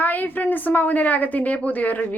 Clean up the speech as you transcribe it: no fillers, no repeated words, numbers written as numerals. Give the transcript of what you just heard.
Hi friends, മൗനരാഗത്തിന്റെ പുതിയൊരു review.